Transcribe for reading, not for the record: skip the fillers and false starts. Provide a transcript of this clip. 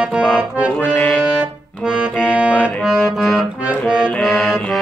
बापू ने मुट्ठी भर जप।